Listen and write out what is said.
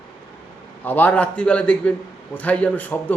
আবার রাত্রিবেলা দেখবেন কোথায় যেন শব্দ।